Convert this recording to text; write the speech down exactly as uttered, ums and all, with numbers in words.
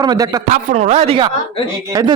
মধ্যে একটা থাপ্পড় মারো এদিকে।